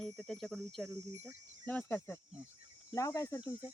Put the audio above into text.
तर त्यांच्याकडून विचारून घेऊ इथं. नमस्कार सर. नमस्कार. नाव काय सर तुमचं?